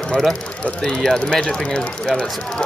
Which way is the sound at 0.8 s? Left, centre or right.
Centre.